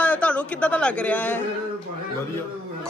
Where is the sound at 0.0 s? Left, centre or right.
Centre.